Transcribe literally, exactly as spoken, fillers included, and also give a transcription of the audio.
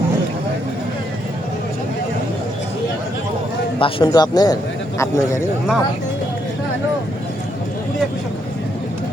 বাসনটা আপনার আপনার গাড়ি? না।